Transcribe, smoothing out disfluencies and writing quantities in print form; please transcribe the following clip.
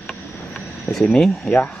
Di sini ya.